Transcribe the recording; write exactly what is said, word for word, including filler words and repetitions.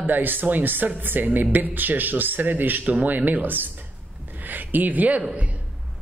Svojim srcem i bit ćeš u središtu moje milosti. I vjeruj.